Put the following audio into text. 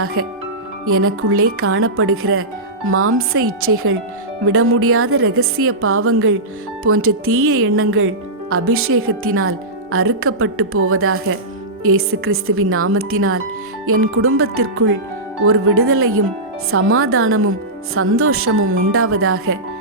எனக்குள்ளே காணப்படுகிற மாம்ச இச்சைகள், விடமுடியாத இரகசிய பாவங்கள் போன்ற தீய எண்ணங்கள் அபிஷேகத்தினால் அறுக்கப்பட்டு போவதாக. இயேசு கிறிஸ்துவின் நாமத்தினால் என் குடும்பத்திற்குள் ஒரு விடுதலையும் சமாதானமும் சந்தோஷமும் உண்டாவதாக.